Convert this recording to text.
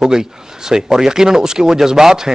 हो गई। सही। और यकीनन उसके वो जज्बात हैं।